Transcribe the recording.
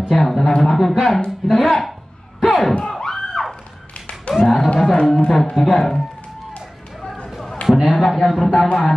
Cel telah melakukan. Kita lihat. Gol. 1-0 untuk Tiger. Penembak yang pertama.